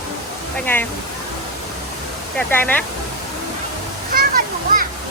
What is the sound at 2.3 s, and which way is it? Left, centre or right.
Speech, centre.